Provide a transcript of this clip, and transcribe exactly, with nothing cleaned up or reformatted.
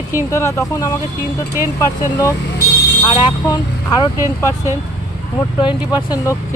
চিনতো না, তখন আমাকে চিনতো টেন পার্সেন্ট লোক, আর এখন আরও টেন পার্সেন্ট, মোট টোয়েন্টি পার্সেন্ট লোক।